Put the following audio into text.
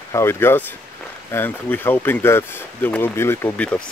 How it goes, and we're hoping that there will be a little bit of